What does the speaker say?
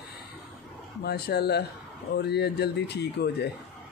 माशाल्लाह, और ये जल्दी ठीक हो जाए।